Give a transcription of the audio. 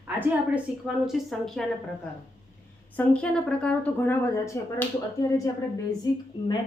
આજે આપણે શીખવાનું છે સંખ્યાના પ્રકારો. સંખ્યાના પ્રકારો તો ઘણા બધા છે, પરંતુ અત્યારે જે આપણે બેઝિક મેથ.